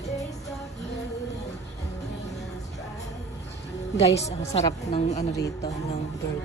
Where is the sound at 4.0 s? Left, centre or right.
Left.